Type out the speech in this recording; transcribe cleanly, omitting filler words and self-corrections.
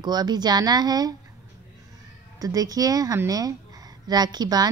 को अभी जाना है। तो देखिए हमने राखी बांध।